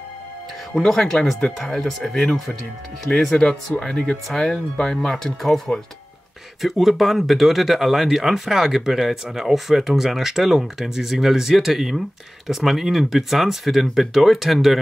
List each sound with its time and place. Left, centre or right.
0.7 s speech: centre
6.6 s speech: centre